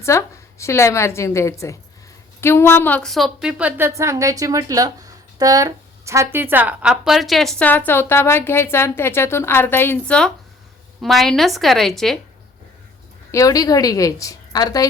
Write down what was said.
शिलाई मार्जिन द्यायचं आहे. किंवा मग सोपी पद्धत सांगायची म्हटलं तर छातीचा अप्पर चेस्टचा चौथा भाग घ्यायचा आणि त्याच्यातून अर्धा इंच मायनस करायचे, एवढी घडी घ्यायची, अर्धा.